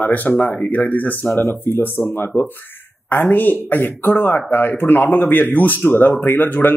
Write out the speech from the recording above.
నరేష్ అన్న ఇరగదీసేస్తున్నాడు అన్న ఫీల్ వస్తుంది మాకు. అని ఎక్కడో ఇప్పుడు నార్మల్గా we are use to కదా, ట్రైలర్ చూడంగానే.